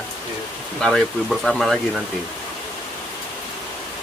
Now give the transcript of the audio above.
Kita review bersama lagi nanti.